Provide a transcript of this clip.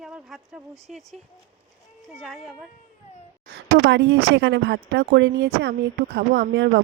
আবার ভাতটা বসিয়েছি, তো যাই আবার। তো বাড়ি এসে এখানে ভাতটা করে নিয়েছে, আমি একটু খাবো, আমি আর বাবু।